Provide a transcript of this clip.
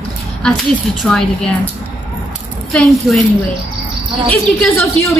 At least we tried again. Thank you anyway. It's because of you.